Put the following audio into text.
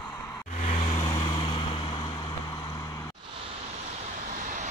(no speech)